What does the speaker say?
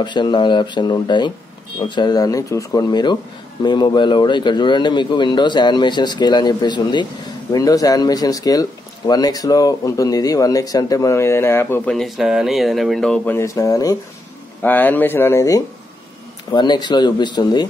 Option, నాలుగు ఆప్షన్లు ఉంటాయి. ఒకసారి దాన్ని చూసుకోండి మీరు మీ మొబైల్లో కూడా. ఇక్కడ చూడండి, మీకు Windows animation scale అని చెప్పేసి ఉంది. Windows animation scale 1xలో ఉంటుంది. ఇది 1x అంటే మనం ఏదైనా యాప్ ఓపెన్ చేసినా కానీ, ఏదైనా విండో ఓపెన్ చేసినా కానీ ఆ యానిమేషన్ అనేది 1xలో చూపిస్తుంది.